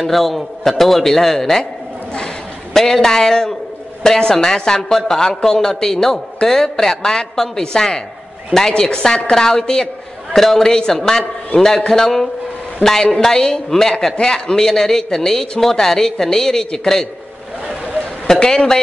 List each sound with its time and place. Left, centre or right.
0.0 s a man's voice: centre
2.7 s a man's voice: centre
18.3 s a man's voice: centre